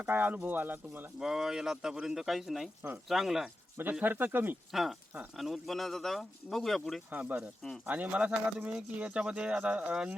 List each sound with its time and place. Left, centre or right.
0.1 s speech: right
1.2 s speech: centre
4.0 s speech: right
4.7 s speech: centre
7.1 s speech: right